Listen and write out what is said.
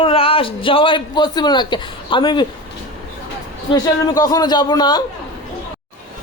রাশ যাওয়াই পসিবল না। আমি স্পেশাল রুমে কখনো যাব না।